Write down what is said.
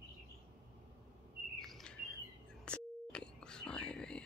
It's 5 a.m.